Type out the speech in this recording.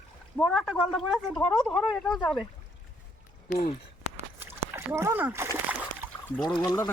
বড় একটা গলদা পড়েছে, ধরো ধরো, এটাও যাবে। ধরো না। বড় গলদা।